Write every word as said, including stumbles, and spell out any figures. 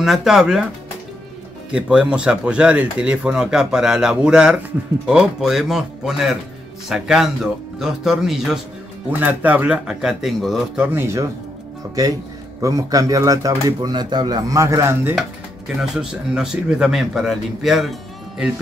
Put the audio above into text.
Una tabla que podemos apoyar el teléfono acá para laburar, o podemos poner, sacando dos tornillos, una tabla. Acá tengo dos tornillos, ¿ok? Podemos cambiar la tabla y poner una tabla más grande que nos, nos sirve también para limpiar el